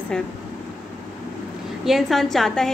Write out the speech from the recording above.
है। यह इंसान चाहता है।